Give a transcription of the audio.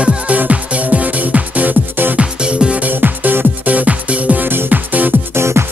(no speech)